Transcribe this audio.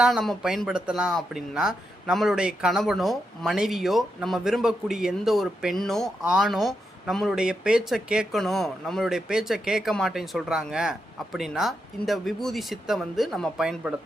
நம்ம பயன்படுத்தலாம் அப்படின்னா, நம்மளுடைய கணவனோ மனைவியோ நம்ம விரும்பக்கூடிய எந்த ஒரு பெண்ணோ ஆணோ நம்மளுடைய பேச்சை கேட்கணும், நம்மளுடைய பேச்சை கேட்க மாட்டேன்னு சொல்கிறாங்க அப்படின்னா இந்த விபூதி சித்தை வந்து நம்ம பயன்படுத்தலாம்.